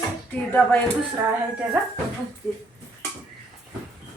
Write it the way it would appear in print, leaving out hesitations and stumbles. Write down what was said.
ती डबा एक दुसरा आहे त्याचा. भरते.